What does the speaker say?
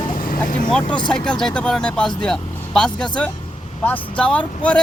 একটি motor cycle যাইতে পারে না পাশ দিয়া, বাস গেছে, বাস যাওয়ার পরে।